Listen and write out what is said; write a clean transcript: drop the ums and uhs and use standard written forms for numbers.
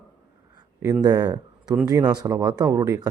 இந்த துன்ஜீனா ஸலவாத்து அவருடைய